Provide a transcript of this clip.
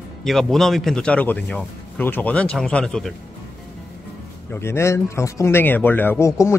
얘가 모나미 펜도 자르거든요. 그리고 저거는 장수하는 쏘들. 여기는 장수풍뎅이 애벌레하고 꽃무.